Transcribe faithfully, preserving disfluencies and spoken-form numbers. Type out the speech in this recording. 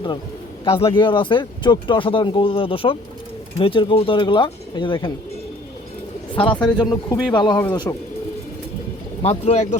Kajla gear আছে, চোখটা অসাধারণ কবুতর দর্শক, লেচের কবুতর এগুলা। এই যে দেখেন, সারাসারির জন্য খুবই ভালো হবে দর্শক। মাত্র এক।